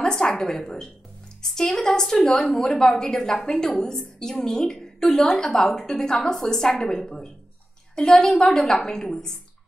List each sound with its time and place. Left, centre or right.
0.0 s a sound: centre
1.4 s a woman's voice: centre
7.9 s a woman's voice: centre